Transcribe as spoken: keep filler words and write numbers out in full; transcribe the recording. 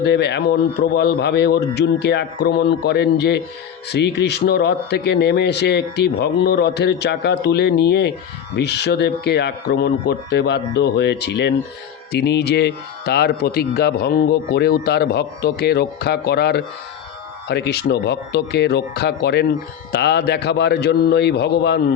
এমন প্রবলভাবে অর্জুনকে আক্রমণ করেন যে শ্রীকৃষ্ণ রথ থেকে নেমে এসে একটি ভগ্ন রথের চাকা তুলে নিয়ে ভীষ্মদেবকে আক্রমণ করতে বাধ্য হয়েছিলেন। তিনি যে তার প্রতিজ্ঞা ভঙ্গ করেও তার ভক্তকে রক্ষা করার, হরে কৃষ্ণ, ভক্তকে রক্ষা করেন তা দেখাবার জন্যই ভগবান।